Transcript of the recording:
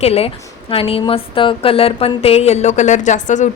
केले आणि मस्त कलर पण ते येल्लो कलर जास्तच.